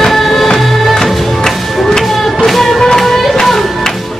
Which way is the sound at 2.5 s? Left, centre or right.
Centre.